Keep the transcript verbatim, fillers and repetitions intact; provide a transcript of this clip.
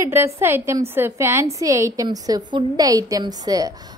Dress items, fancy items, food items.